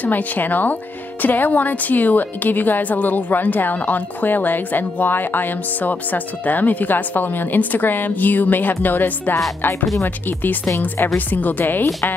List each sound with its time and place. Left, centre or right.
0.0 s speech: left